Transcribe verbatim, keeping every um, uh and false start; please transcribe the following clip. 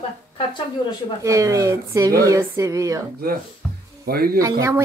Bak, kalkacağım diye uğraşıyor bak. Evet, seviyor seviyor. Bu da bayılıyor. Annem.